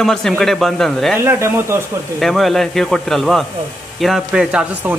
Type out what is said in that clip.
Customers ನಿಮ್ಮ ಕಡೆ ಬಂದಂದ್ರೆ ಎಲ್ಲ ಡೆಮೋ ತೋರಿಸ್ಕೊಡ್ತೀವಿ. ಡೆಮೋ ಎಲ್ಲ ಹೇಳ್ಕೊಡ್ತೀರಲ್ವಾ? ಏನಾದ್ರು ಪೇ ಚಾರ್ಜಸ್?